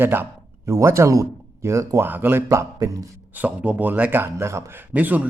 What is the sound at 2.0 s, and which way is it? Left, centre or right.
Speech, right.